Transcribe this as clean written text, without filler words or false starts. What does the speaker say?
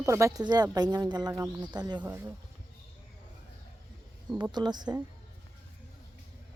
পরে বাড়িতে যা বাইঙ্গা বাইঙ্গা লাগাম না, তাহলে হয়ে যাবে। বোতল আছে।